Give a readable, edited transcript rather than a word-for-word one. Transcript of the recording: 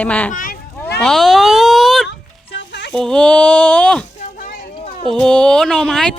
มา โอ้ โอ้โห โอ้โหหน่อไม้